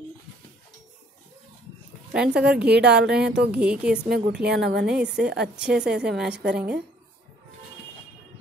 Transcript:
Friends, अगर घी डाल रहे हैं तो घी की इसमें गुठलियाँ ना बने, इससे अच्छे से इसे मैश करेंगे।